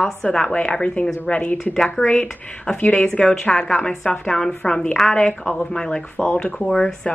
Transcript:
So that way everything is ready to decorate. A few days ago, Chad got my stuff down from the attic, all of my like fall decor. So